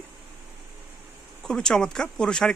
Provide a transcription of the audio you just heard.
খুবই চমৎকার। পুরো শাড়ি।